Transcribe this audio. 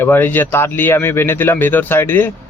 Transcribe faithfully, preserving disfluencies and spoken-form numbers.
এবার এই যে তার নিয়ে আমি বেঁধে দিলাম ভেতর সাইড দিয়ে।